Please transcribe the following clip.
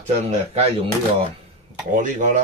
醬嘅，梗係用呢個我呢個啦。